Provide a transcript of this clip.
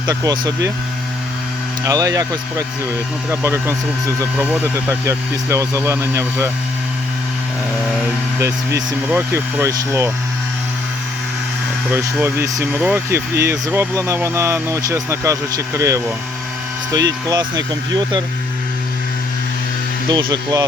Тако собі. Але якось працюють. Ну, треба реконструкцію вже проводити, так як після озеленення вже десь 8 років пройшло. Пройшло 8 років, і зроблена вона, ну, чесно кажучи, криво. Стоїть класний комп'ютер, дуже класний.